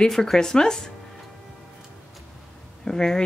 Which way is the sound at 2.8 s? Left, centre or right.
Centre.